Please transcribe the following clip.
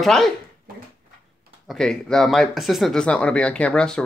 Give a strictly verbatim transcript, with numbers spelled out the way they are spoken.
Try? Okay, uh, my assistant does not want to be on camera, so.